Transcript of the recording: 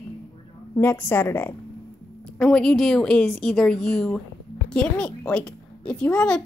Next Saturday. And what you do is either you give me, like, if you have a